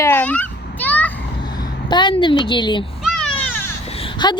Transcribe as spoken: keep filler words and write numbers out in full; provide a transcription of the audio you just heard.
Ben de mi geleyim? Hadi.